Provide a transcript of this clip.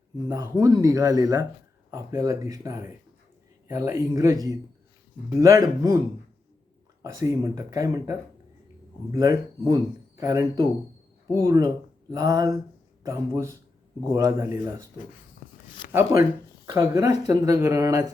न्हाहून निघालेला आपल्याला दिसणार आहे. याला इंग्रजीत ब्लड मून असेही म्हणतात. काय म्हणतात? ब्लड मून, कारण तो पूर्ण लाल तांबूस गोळा झालेला असतो. आपण खग्रास चंद्रग्रहणाचे.